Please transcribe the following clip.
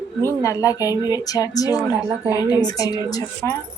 மீன் நல்லா கழுவி வச்சாச்சு. ஒரு நல்லா கழுவி டைம்ஸ் கழுவி வச்சுருப்பேன்.